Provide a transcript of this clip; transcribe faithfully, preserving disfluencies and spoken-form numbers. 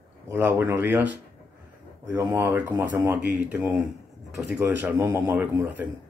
Hola, buenos días. Hoy vamos a ver cómo hacemos aquí. Tengo un trocito de salmón, vamos a ver cómo lo hacemos.